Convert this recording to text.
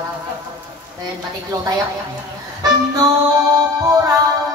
Then, matiklo tayo. No.